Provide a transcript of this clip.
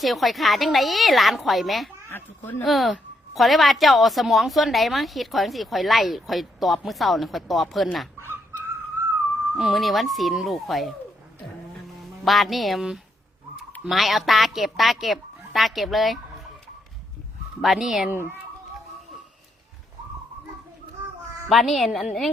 สิข่อยฆ่าจังได๋หลานข่อยแหม ฮักทุกคนนะ เออ ข่อยเลยว่าเจ้าเอาสมองส่วนใดมาคิดข่อยจังซี่ ข่อยไล่ ข่อยตอบมื้อเช้านี่ ข่อยตอบเพิ่นน่ะ มื้อนี้วันศีลลูกข่อย บาดนี่ ไม้เอาตาเก็บ ตาเก็บ ตาเก็บเลย บาดนี้อัน